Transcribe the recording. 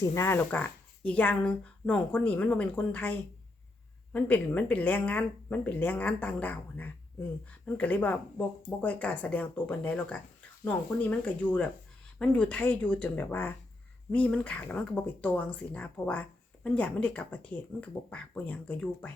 ซี้นะแล้วก็อีกอย่างหนึ่งน้องคนนี้มันบ่แม่นคนไทย มันเป็นแรงงานต่างด้าวนะเออมันก็เลยบ่ค่อยกล้าแสดงตัวปานใดแล้วก็น้องคนนี้มันก็อยู่แบบ มันอยู่ไทยอยู่จนแบบว่า วีมันขาดแล้วมันก็บ่ไปต่อจั่งซี้นะเพราะว่ามันย้านมันได้กลับประเทศมันก็บ่ปากบ่หยังก็อยู่ไป